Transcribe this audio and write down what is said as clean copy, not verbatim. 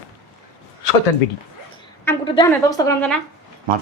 শয়তান বেটি। আমাকে একটু দেখানোর ব্যবস্থা করেন জানা।